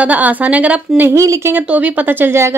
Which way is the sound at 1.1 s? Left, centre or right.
Right.